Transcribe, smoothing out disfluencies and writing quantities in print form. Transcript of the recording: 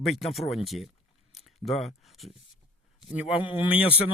Быть на фронте. Да. А у меня сын.